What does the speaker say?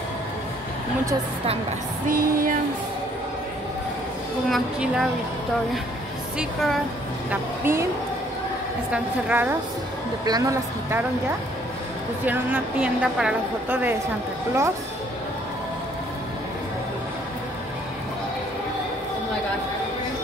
Muchas están vacías. Como aquí la Victoria's Secret, la Pink, están cerradas. De plano las quitaron ya. Pusieron una tienda para la foto de Santa Claus.